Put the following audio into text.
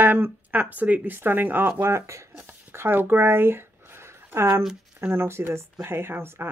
Absolutely stunning artwork. Kyle Gray. And then obviously there's the Hay House.